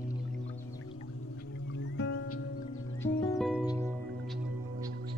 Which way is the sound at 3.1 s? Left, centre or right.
Centre.